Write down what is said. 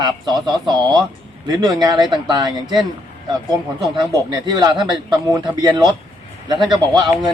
สสส หรือหน่วยงานอะไรต่างๆ อย่างเช่นกรมขนส่งทางบกเนี่ยที่เวลาท่านไปประมูลทะเบียนรถ แล้วท่านก็บอกว่าเอาเงิน